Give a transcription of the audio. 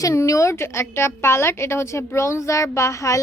Nude একটা palette, এটা হচ্ছে ব্রোঞ্জার বা।